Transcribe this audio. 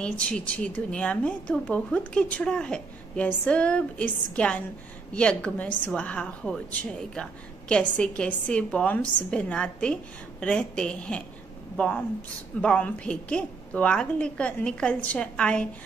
छी छी दुनिया में तो बहुत किचड़ा है, यह सब इस ज्ञान यज्ञ में स्वाहा हो जाएगा। कैसे कैसे बॉम्ब्स बनाते रहते हैं, बॉम्ब फेंके तो आग निकल आए।